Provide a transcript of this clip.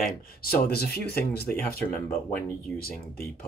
So there's a few things that you have to remember when you're using the